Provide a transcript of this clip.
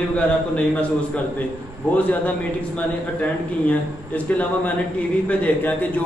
वगैरह को नहीं महसूस करते। बहुत ज़्यादा मीटिंग्स मैंने अटेंड की हैं। इसके अलावा मैंने टीवी पे देखा कि जो।